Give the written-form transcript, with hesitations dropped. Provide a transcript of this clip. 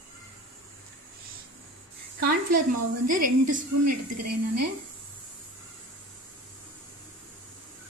Cornflour மாவு வந்து 2 spoon எடுத்துக்கிறேன் நான்.